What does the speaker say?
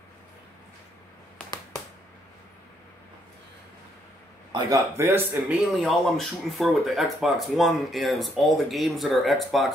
I got this, and mainly all I'm shooting for with the Xbox One is all the games that are Xbox